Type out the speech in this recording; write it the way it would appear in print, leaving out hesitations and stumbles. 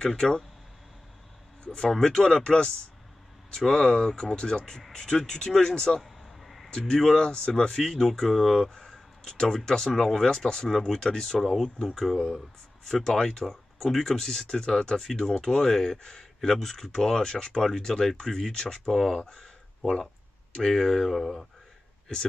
Quelqu'un, enfin, mets-toi à la place, tu vois, comment te dire, tu t'imagines ça. Tu te dis, voilà, c'est ma fille, donc tu as envie que personne ne la renverse, personne ne la brutalise sur la route, donc fais pareil, toi. Conduis comme si c'était ta fille devant toi et la bouscule pas, cherche pas à lui dire d'aller plus vite, cherche pas à, voilà. Et c'est